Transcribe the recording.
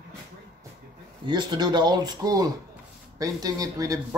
You used to do the old school, painting it with a